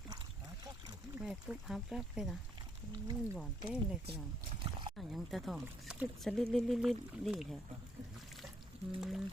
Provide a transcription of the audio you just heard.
แม่ปุ๊บหาแป๊บเลยนะโอ้ยบ่อนเต้นเลยพี่น้อง ยังตะทองสลิดลิดลิดลิดดีเถอะ